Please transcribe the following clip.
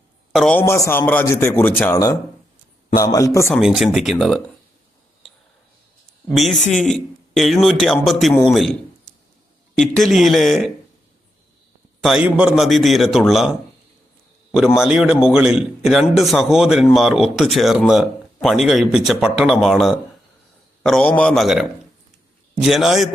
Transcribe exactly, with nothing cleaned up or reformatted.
റോമ സാമ്രാജ്യത്തെക്കുറിച്ചാണ് നാം അല്പസമയം ചിന്തിക്കുന്നത്. ബി സി എഴുന്നൂറ്റി അമ്പത്തി മൂന്നിൽ ഇറ്റലിയിലെ തൈബർ നദീതീരത്തുള്ള ഒരു മലയുടെ മുകളിൽ രണ്ട് സഹോദരന്മാർ ഒത്തുചേർന്ന് പണി കഴിപ്പിച്ച പട്ടണമാണ് റോമാ നഗരം. ജനായ.